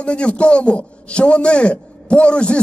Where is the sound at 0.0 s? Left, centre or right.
Left.